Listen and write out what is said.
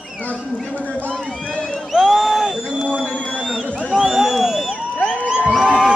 నాకు ముఖ్యమంత్రి పదవి ఇస్తే జగన్మోహన్ రెడ్డి గారిని అరెస్ట్ చేస్తాను.